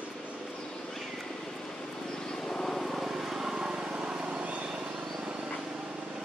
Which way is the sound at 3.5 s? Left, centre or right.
Right.